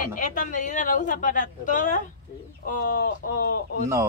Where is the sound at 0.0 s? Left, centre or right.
Left.